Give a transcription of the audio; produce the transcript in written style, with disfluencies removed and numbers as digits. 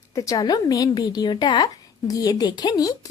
তো চলো মেন ভিডিওটা গিয়ে দেখে নিই।